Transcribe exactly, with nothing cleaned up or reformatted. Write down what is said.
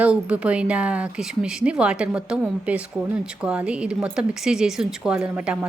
ఉబ్బిపోయిన కిష్మిష్ని water మొత్తం వంపేసుకొని ఉంచుకోవాలి. ఇది మొత్తం మిక్సీ చేసి ఉంచుకోవాలన్నమాట.